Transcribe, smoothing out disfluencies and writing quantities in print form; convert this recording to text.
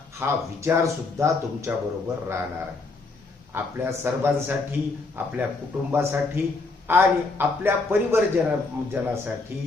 हा विचार सुद्धा तुमच्याबरोबर राहणार आहे. आपल्या सर्वांसाठी, आपल्या कुटुंबासाठी आणि आपल्या परिवारजनासाठी.